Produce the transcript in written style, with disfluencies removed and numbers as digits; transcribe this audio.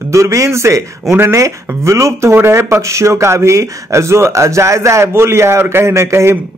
दूरबीन से उन्होंने विलुप्त हो रहे पक्षियों का भी जो जायजा है वो लिया है और कहीं ना कहीं।